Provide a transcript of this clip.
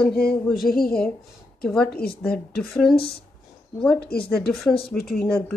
है वो यही है कि what is the difference between a